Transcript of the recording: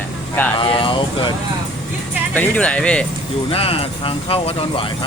อากาศเย็น เอาเกิด ตอนนี้อยู่ไหนพี่ อยู่หน้าทางเข้าวัดดอนหวายครับ